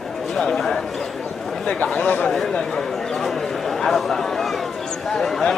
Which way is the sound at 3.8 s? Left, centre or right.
Centre.